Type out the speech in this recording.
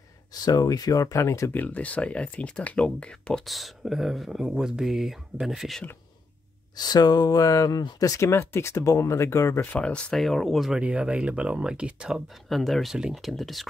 So if you are planning to build this, I think that log pots would be beneficial. So the schematics, the BOM and the Gerber files, they are already available on my GitHub, and there is a link in the description.